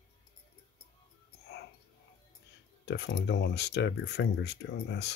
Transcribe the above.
Definitely don't want to stab your fingers doing this.